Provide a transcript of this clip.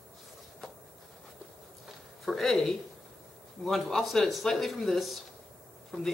For A, we want to offset it slightly from this, from the